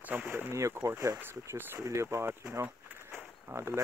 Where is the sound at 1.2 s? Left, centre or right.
Right.